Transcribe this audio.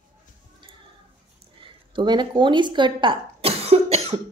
So when a cone is cut.